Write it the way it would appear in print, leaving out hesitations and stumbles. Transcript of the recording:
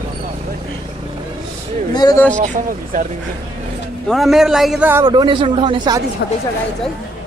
मेरो दोस्त मेरो लागि त अब डोनेसन उठाउने साथी छँदैछ गाइज है।